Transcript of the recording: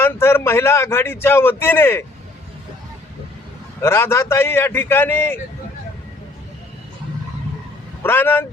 तर महिला आघाडीच्या वतीने राधाताई या ठिकाणी.